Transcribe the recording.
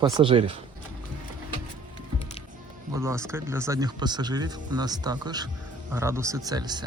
Пасажирів. Будь ласка, для задніх пасажирів у нас також градуси Цельсія.